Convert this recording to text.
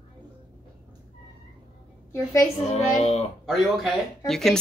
Your face is red. Are you okay? You can.